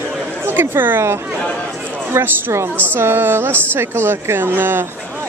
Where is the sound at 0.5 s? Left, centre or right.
Right.